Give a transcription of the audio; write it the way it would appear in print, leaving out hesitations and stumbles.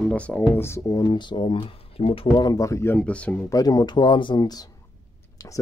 Anders aus und die Motoren variieren ein bisschen. Wobei die Motoren sind sehr